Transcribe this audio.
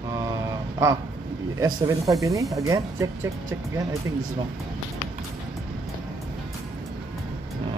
S75 ini again. Check, check, check again. I think this is wrong.